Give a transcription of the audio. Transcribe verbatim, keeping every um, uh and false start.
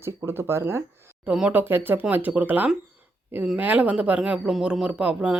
வச்சு கொடுத்து பாருங்கள். டொமேட்டோ கெச்சப்பும் வச்சு கொடுக்கலாம். இது மேலே வந்து பாருங்கள், எவ்வளோ மொறு மொறுப்பாக அவ்வளோ.